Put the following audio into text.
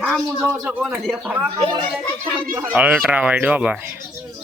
Ultra wide હો ભાઈ.